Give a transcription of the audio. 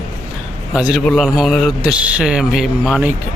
নাজিরপুর লালমোহনের উদ্দেশ্যে এমভি মানিক।